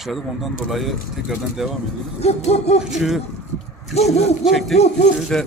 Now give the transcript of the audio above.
Ondan dolayı tekrardan devam ediyoruz. Küçüğü çektik. Küçüğü de.